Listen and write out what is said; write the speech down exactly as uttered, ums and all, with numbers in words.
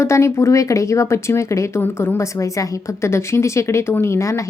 बसवताना पूर्वेकडे किंवा पश्चिमेकडे तोंड करून बसवायचं आहे. फक्त दक्षिण दिशेकडे तोंड येणार नाही.